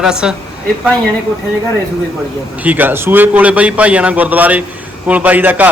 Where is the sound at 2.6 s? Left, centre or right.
Centre.